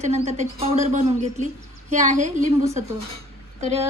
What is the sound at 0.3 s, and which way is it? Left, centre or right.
A woman's voice, centre.